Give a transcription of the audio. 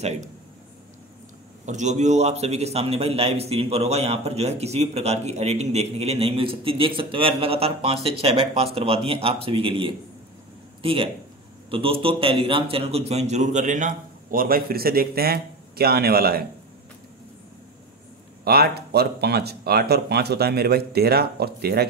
Side. और जो भी होगा आप सभी के सामने भाई लाइव स्क्रीन पर होगा। यहाँ पर जो है किसी भी प्रकार की एडिटिंग देखने के लिए नहीं मिल सकती। देख सकते हो यार लगातार 5 से 6 बैट पास करवा दिए आप सभी के लिए, ठीक है। तो दोस्तों टेलीग्राम चैनल को ज्वाइन जरूर कर लेना। और भाई फिर से देखते हैं क्या आने वाला है। 8 और 5, 8 और 5 होता है मेरे भाई 13, और 13।